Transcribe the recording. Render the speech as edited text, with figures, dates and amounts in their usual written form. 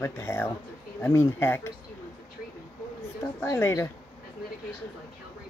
What the hell? I mean, heck. Stop by later.